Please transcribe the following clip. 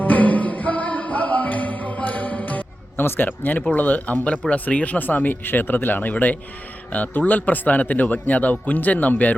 നമസ്കാരം. ഞാനിപ്പോൾ ഉള്ളത് അമ്പലപ്പുഴ ശ്രീകൃഷ്ണസ്വാമി ക്ഷേത്രത്തിലാണ്. ഇവിടെ തുള്ളൽ പ്രസ്ഥാനത്തിന്റെ ഉപജ്ഞാതാവ് കുഞ്ചൻ നമ്പ്യാരുടെ